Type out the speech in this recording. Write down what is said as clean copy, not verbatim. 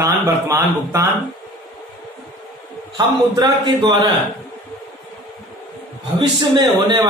वर्तमान भुगतान। हम मुद्रा के द्वारा भविष्य में होने।